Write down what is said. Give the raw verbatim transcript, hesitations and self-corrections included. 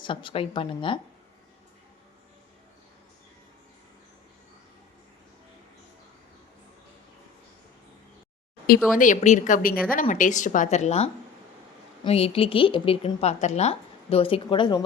Subscribe பண்ணுங்கள். இப்போ வந்து எப்படி இருக்குது அப்படிங்கிறத நம்ம டேஸ்ட்டு பார்த்துடலாம். இட்லிக்கு எப்படி இருக்குன்னு பார்த்துடலாம். தோசைக்கு கூட ரொம்ப.